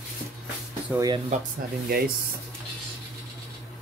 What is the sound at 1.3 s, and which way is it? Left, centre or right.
Speech, right.